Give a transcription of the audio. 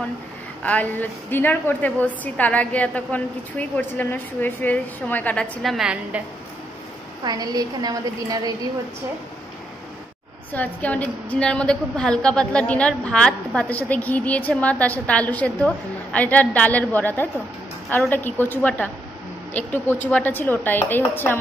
আর dinner করতে বসছি, তার আগে এতক্ষণ কিছুই করছিলাম না, শুয়ে শুয়ে সময় কাটাচ্ছিলাম। অ্যান্ড ফাইনালি এখানে আমাদের ডিনার রেডি হচ্ছে। সো আজকে আমাদের ডিনার মধ্যে খুব হালকা পাতলা ডিনার, ভাত, ভাতের সাথে ঘি দিয়েছে মা, তার সাথে আলু সেদ্ধ, আর এটা ডালের বড়া, তাই তো? আর ওটা কি কচু বাটা, একটু কচু বাটা ছিল ওটা। এটাই হচ্ছে।